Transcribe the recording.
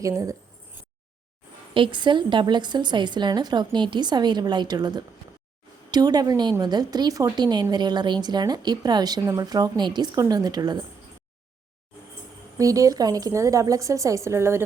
XL, XXL സൈസിലാണ് frock nighties available ആയിട്ടുള്ളത്. 299 മുതൽ 349 വരെയുള്ള റേഞ്ചിലാണ് ഇപ്രാവശ്യം നമ്മൾ ഫ്രോക്ക് നൈറ്റീസ് കൊണ്ടുവന്നിട്ടുള്ളത്. വീഡിയോയിൽ കാണിക്കുന്നത് XXL സൈസിലുള്ള ഒരു